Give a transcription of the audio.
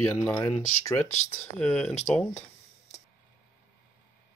N9 stretched installed.